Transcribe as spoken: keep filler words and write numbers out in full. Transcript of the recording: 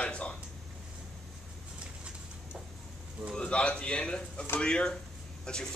It's on. So the dot at the end of the leader lets you.